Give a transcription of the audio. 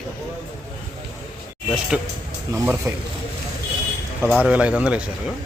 Best number 5 16,500 వేశారు.